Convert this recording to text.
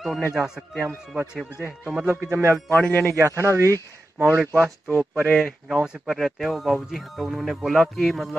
तोड़ने जा सकते हैं हम सुबह 6 बजे। तो मतलब कि जब मैं अभी पानी लेने गया था ना अभी मावड़े के पास, तो परे गांव से पर रहते हैं वो बाबूजी, तो उन्होंने बोला कि मतलब।